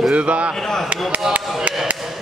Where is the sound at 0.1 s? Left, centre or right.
Right.